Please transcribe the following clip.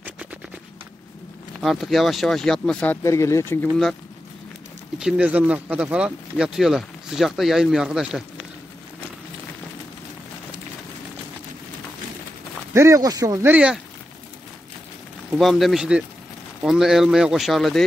Artık yavaş yavaş yatma saatleri geliyor. Çünkü bunlar ikindi ezanına kadar falan yatıyorlar. Sıcakta yayılmıyor arkadaşlar. Nereye koşuyorsunuz? Nereye? Babam demiş idi. Onu elmaya koşarlı değil.